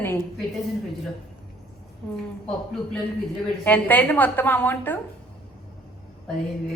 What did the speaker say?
పెట్టేసాను ఫ్రిడ్జ్ లో. పప్పులు ఉప్పులన్నీ ఫ్రిడ్జ్ లో పెట్టేసి. ఎంత అయింది మొత్తం అమౌంట్? 15,000.